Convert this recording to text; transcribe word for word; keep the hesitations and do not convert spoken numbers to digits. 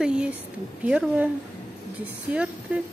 Есть там первое, десерты.